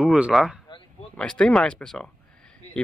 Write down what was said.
Duas lá. Mas tem mais, pessoal. E